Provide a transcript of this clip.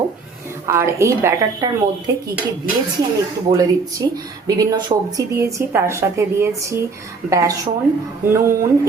আর এই ব্যাটারটার মধ্যে কি কি দিয়েছি আমি একটু বলে দিচ্ছি। বিভিন্ন সবজি দিয়েছি, তার সাথে দিয়েছি বেসন, নুন।